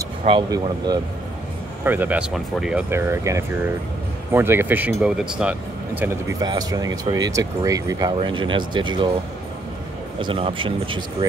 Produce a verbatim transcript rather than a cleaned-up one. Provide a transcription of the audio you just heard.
Probably one of the probably the best one forty out there. Again, if you're more into like a fishing boat that's not intended to be fast or anything, it's probably it's a great repower engine. It has digital as an option, which is great.